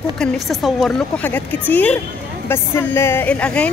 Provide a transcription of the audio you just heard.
كان نفسي أصور لكم حاجات كتير بس الأغاني.